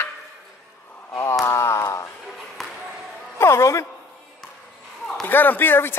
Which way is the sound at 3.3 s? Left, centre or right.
Left.